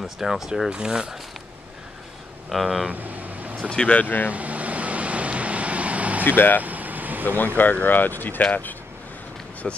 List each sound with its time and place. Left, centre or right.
0.0 s speech: centre
0.7 s speech: centre
2.5 s speech: centre
2.9 s vehicle: right
3.7 s speech: left
4.0 s speech: left
4.3 s vehicle: right
6.2 s speech: left
6.6 s vehicle: right
7.2 s speech: left
9.6 s speech: centre